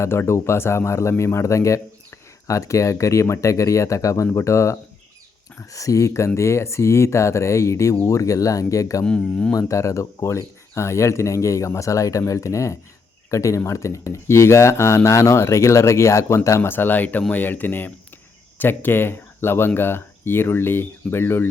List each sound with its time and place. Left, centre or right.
0.0 s speech: left
9.0 s speech: centre
9.6 s speech: left